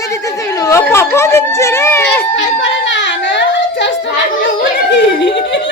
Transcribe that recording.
দিতেছে ও পাপা দিচ্ছে রে। চেষ্টাই করে না, না চেষ্টা না করলে হবে নাকি?